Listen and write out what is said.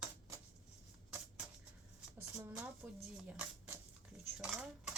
Основна подія. Ключова.